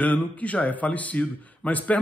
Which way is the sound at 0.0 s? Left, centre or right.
Left.